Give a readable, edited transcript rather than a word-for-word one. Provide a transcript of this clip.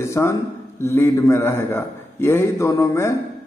Lead में रहेगा। यही दोनों में।